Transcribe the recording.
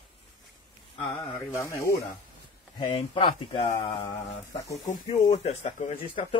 A arrivarne una. E in pratica stacco il computer, stacco il registratore.